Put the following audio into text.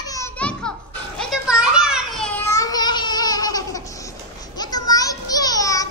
देखो, ये तो बाहर आ रही है, ये तो बाइक ही है।